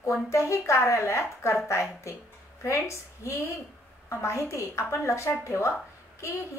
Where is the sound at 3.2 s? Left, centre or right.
Left.